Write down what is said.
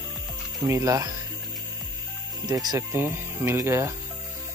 मिला, देख सकते हैं मिल गया।